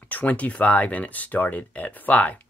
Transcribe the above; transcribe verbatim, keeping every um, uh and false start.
twenty-five, and it started at five.